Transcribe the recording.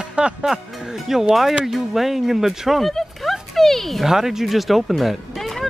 Yo, why are you laying in the trunk? Because it's comfy. How did you just open that? They have